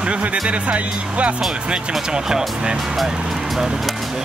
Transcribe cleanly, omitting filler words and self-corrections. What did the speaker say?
ルーフ出てる際はそうですね、気持ち持ってますね。はい、なるほどね。